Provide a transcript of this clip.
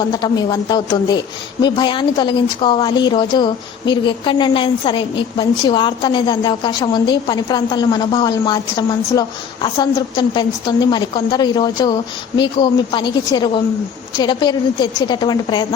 పొందటం మీ వంతవుతుంది. మీ భయాన్ని తొలగించుకోవాలి. ఈరోజు మీరు ఎక్కడి నుండి అయినా సరే మీకు మంచి వార్త అనేది అందే అవకాశం ఉంది. పని ప్రాంతాల్లో మనోభావాలు మార్చడం మనసులో అసంతృప్తిని పెంచుతుంది. మరి కొందరు ఈరోజు మీకు మీ పనికి చెడ పేరుని తెచ్చేటటువంటి ప్రయత్నం.